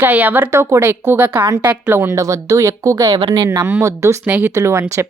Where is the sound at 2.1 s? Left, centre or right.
Right.